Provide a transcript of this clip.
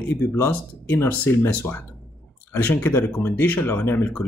Epiblast inner cell mass واحدة. علشان كده recommendation لو هنعمل.